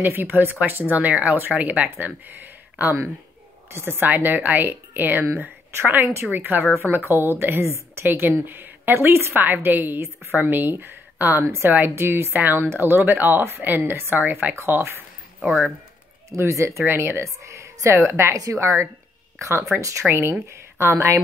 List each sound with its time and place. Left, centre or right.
0.0 s a woman's voice: right
8.1 s a woman's voice: right
11.4 s a woman's voice: right
14.5 s a woman's voice: right
16.3 s speech: right
16.8 s a woman's voice: right
20.1 s a woman's voice: right